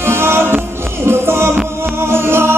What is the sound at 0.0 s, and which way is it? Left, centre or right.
Music, right.